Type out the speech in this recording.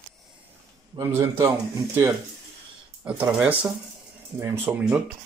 Vamos então meter a travessa. Deem-me só um minuto.